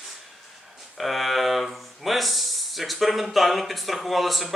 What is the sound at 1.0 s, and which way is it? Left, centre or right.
Speech, centre.